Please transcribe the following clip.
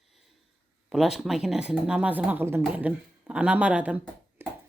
Bulaşık makinesinin namazımı kıldım geldim. Anam aradım.